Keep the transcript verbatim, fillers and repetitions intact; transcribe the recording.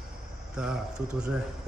Так, тут уже.